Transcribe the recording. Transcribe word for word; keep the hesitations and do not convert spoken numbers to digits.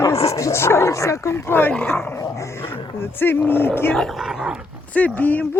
Зустрічає вся компанія. Це Мікі, це Бімбо.